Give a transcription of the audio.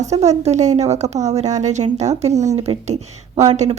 ఆశబద్ధులైన ఒక పావురాల జంట పిల్లల్ని పెట్టి వాటిని.